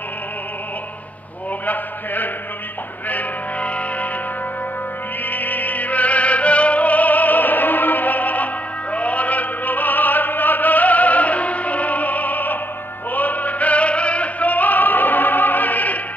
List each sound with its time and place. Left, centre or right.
1.7 s a sound: left
3.1 s music: left
5.3 s music: left
8.9 s opera: left
13.1 s music: left